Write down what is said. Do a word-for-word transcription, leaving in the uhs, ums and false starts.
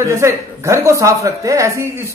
जैसे घर को साफ रखते हैं, ऐसी इस।